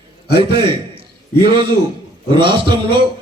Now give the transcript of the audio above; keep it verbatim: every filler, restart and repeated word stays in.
అయితే ఈరోజు రాష్ట్రంలో.